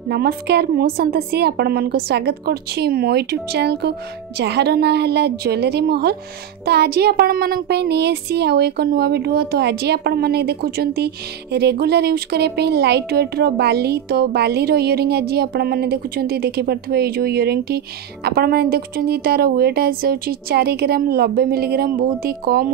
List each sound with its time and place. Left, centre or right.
0.1 s speech: right